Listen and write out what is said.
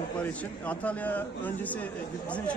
Için. Antalya öncesi bizim için.